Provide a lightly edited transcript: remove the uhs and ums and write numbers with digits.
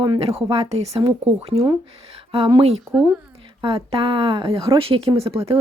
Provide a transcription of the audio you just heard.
Рахувати саму кухню, мийку та гроші, які ми заплатили.